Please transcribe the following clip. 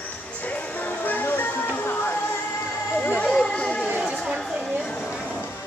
No, it's not ours. No, just one for him.